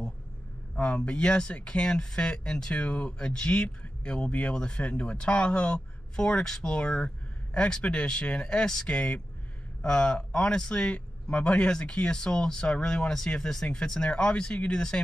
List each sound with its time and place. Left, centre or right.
0.7 s speech: left